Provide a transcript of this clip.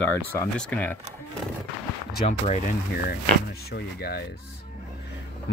So I'm just gonna jump right in here and I'm gonna show you guys.